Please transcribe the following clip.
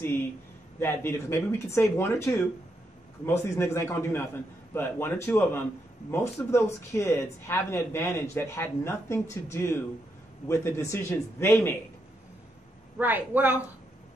See that video, because maybe we could save one or two. Most of these niggas ain't gonna do nothing, but one or two of them. Most of those kids have an advantage that had nothing to do with the decisions they made. Right. Well,